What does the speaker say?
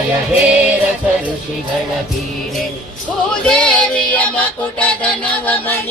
ಹೇರಥ ಋಷಿಗಳ ಪೀಡೆ, ಭೂದೇವಿಯ ಮಕುಟದ ನವಮಣಿ.